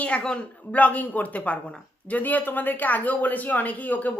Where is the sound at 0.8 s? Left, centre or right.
Left.